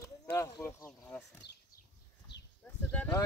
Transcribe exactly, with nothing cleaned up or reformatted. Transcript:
نه خوب خوب.